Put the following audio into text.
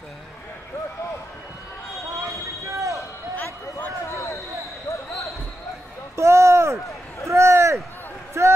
4, 3, 2.